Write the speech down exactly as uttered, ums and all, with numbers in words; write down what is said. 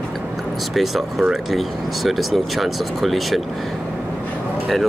Spaced out correctly, so there's no chance of collision. And